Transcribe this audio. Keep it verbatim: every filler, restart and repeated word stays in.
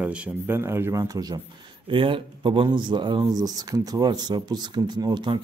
Kardeşlerim, ben Ercüment Hocam. Eğer babanızla aranızda sıkıntı varsa bu sıkıntının ortadan